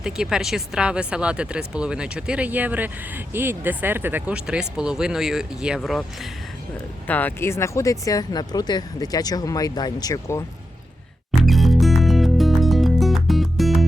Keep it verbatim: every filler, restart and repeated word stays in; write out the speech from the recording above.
Такі перші страви, салати три з половиною-чотири євро і десерти також три з половиною євро. Так, і знаходиться напроти дитячого майданчику.